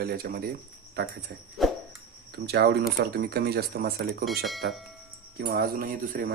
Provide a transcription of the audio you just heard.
याच्यामध्ये टाकायचं आहे. तुमच्या आवडीनुसार तुम्ही कमी जास्त मसाले करू शकता किंवा अजूनही दुसरे.